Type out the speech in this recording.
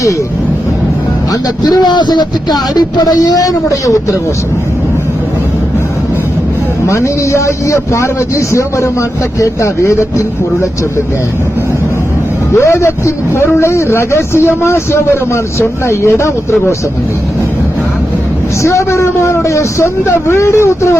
அந்த திருவாசகத்துக்கு அடிப்படையே நம்முடைய உத்தரகோசம். மனைவியாகிய பார்வதி சிவபெருமான் கேட்டா வேதத்தின் பொருளை சொல்லுங்க. வேதத்தின் பொருளை ரகசியமா சிவபெருமான் சொன்ன இடம் உத்தரகோசம். சிவபெருமானுடைய சொந்த வீடு.